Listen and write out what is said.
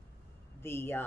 The